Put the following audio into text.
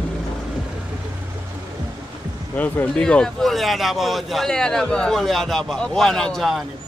Girlfriend, big up. Fully Adaba, Fully Adaba. Fully Adaba. One a Johnny.